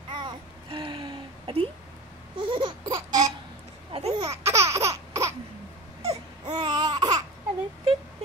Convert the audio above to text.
Adi? Adi?